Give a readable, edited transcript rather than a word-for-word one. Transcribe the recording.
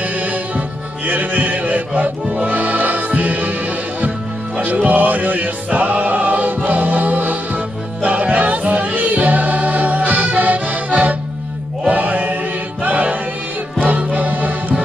Ir myliai paguosti, aš noriu išsaugot tave savyje. Oi, tai būtų.